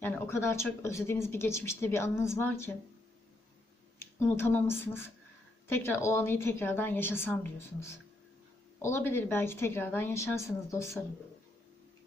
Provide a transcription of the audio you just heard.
Yani o kadar çok özlediğiniz bir geçmişte bir anınız var ki unutamamışsınız. Tekrar o anıyı tekrardan yaşasam diyorsunuz. Olabilir, belki tekrardan yaşarsınız dostlarım.